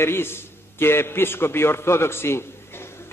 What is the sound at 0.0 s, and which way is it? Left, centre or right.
A man's voice, left.